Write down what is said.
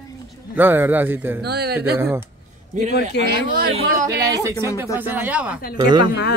No, de verdad, sí te No, de verdad. Dejó. Mire, ¿Y por qué? De la sección que fue a hacer allá va. Qué pasmada.